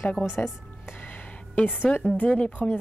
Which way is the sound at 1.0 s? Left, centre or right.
Left.